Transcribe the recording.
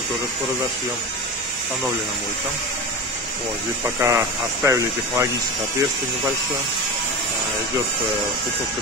Тоже скоро зашьем. Установлена мойка. Вот, здесь пока оставили технологическое отверстие небольшое. Идет флюсовка.